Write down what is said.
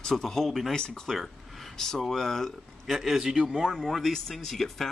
So the hole will be nice and clear. So as you do more and more of these things, you get faster.